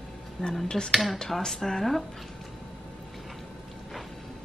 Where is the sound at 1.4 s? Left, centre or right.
Centre.